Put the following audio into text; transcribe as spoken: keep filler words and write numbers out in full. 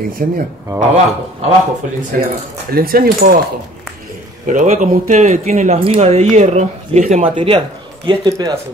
¿Incendio? Abajo, abajo fue el incendio. El incendio fue abajo. Pero ve como usted tiene las vigas de hierro y este material y este pedazo.